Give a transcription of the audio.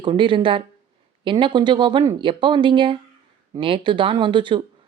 கொண்டிருந்தார். என்ன குஞ்சகோபன், எப்போ வந்தீங்க? நேத்து தான் வந்துச்சு.